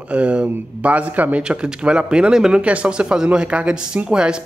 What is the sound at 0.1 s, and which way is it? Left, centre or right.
Speech, centre.